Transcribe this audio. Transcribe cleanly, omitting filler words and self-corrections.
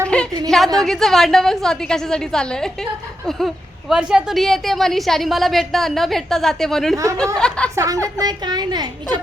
ह्या दोघीचं भांडण मग स्वाती कशासाठी चाललंय? वर्षातून येते मनीषा आणि मला भेटणं न भेटता जाते म्हणून. हा, मग सांगत नाही काय नाही हिच्या.